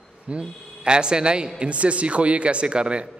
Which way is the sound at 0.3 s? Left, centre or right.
Right.